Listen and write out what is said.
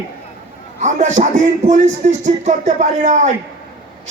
আমরা স্বাধীন পুলিশ নিশ্চিত করতে পারি নাই।